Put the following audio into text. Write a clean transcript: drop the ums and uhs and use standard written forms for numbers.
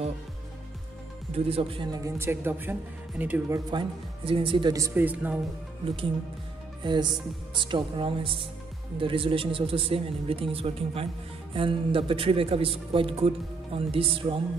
Do this option again, check the option, and it will work fine. As you can see, the display is now looking as stock ROM is, the resolution is also same and everything is working fine. And the battery backup is quite good on this ROM.